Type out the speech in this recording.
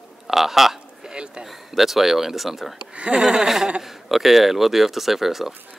Aha! Yael Tal. That's why you're in the center. Okay, Yael, what do you have to say for yourself?